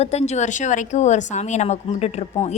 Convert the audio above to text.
25 வருஷம் வரைக்கும் ஒரு சாமியை நம்ம கும்பிட்டுட்ருப்போம்.